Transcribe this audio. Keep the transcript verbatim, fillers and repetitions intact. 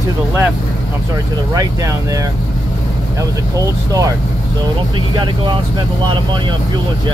To the left, I'm sorry, to the right down there, that was a cold start. So don't think you gotta go out and spend a lot of money on fuel injection.